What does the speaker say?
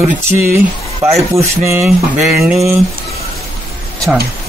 खुर्ची, पायपुसणी, बेळणी. छान.